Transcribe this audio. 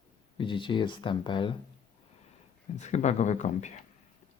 Widzicie, jest stempel, więc chyba go wykąpię.